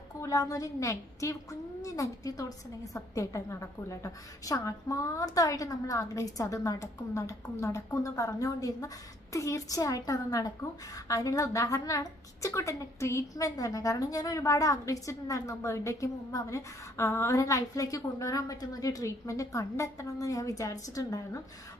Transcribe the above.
നടക്കൂല എന്നൊരു നെഗറ്റീവ്, കുഞ്ഞ് നെഗറ്റീവ് തോട്ട്സ് ഉണ്ടെങ്കിൽ സത്യമായിട്ട് അത് നടക്കൂല കേട്ടോ. പക്ഷെ ആത്മാർത്ഥമായിട്ട് നമ്മൾ ആഗ്രഹിച്ച് അത് നടക്കും നടക്കും നടക്കും എന്ന് പറഞ്ഞുകൊണ്ടിരുന്ന തീർച്ചയായിട്ടും അത് നടക്കും. അതിനുള്ള ഉദാഹരണമാണ് കിച്ചുക്കുട്ടന്റെ ട്രീറ്റ്മെൻറ്റ് തന്നെ. കാരണം ഞാൻ ഒരുപാട് ആഗ്രഹിച്ചിട്ടുണ്ടായിരുന്നു ബർത്ത്ഡേക്ക് മുമ്പ് അവനെ ലൈഫിലേക്ക് കൊണ്ടുവരാൻ പറ്റുന്ന ഒരു ട്രീറ്റ്മെൻറ്റ് കണ്ടെത്തണം എന്ന് ഞാൻ വിചാരിച്ചിട്ടുണ്ടായിരുന്നു.